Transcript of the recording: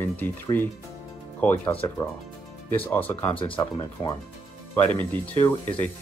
D3, cholecalciferol. This also comes in supplement form. Vitamin D2 is a